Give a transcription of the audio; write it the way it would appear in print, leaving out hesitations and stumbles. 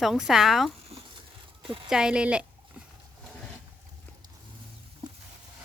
สองสาว ถูกใจเลยแหละ